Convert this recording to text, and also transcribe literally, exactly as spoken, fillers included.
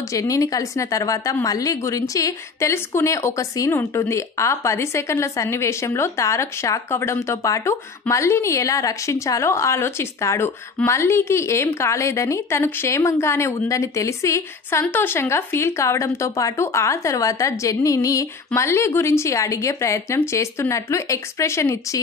జెన్నీని కలిసిన తర్వాత మళ్ళీ గురించి తెలుసుకునే ఒక సీన్ ఉంటుంది. ఆ పది సెకండ్ల సన్నివేశంలో తారక్ షాక్ అవ్వడంతో పాటు మల్లీని ఎలా రక్షించాలో ఆలోచిస్తాడు. మల్లీకి ఏం కాలేదని, తను క్షేమంగానే ఉందని తెలిసి సంతోషంగా ఫీల్ కావడంతో పాటు ఆ తర్వాత జెన్నీని మళ్ళీ గురించి అడిగే ప్రయత్నం చేస్తున్నట్లు ఎక్స్ప్రెషన్ ఇచ్చి.